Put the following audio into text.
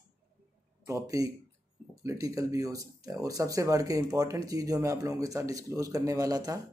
Topic political भी हो सकता है। और सबसे बढ़ के इम्पॉर्टेंट चीज़ जो मैं आप लोगों के साथ डिस्क्लोज़ करने वाला था।